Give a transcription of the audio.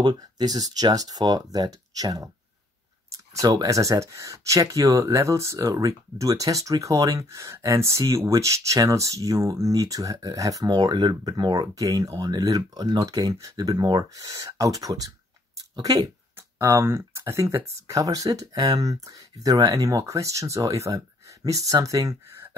This is just for that channel. So as I said, check your levels, do a test recording and see which channels you need to have more, a little bit more gain on, a little, not gain, a little bit more output. Okay, I think that covers it. If there are any more questions or if I missed something,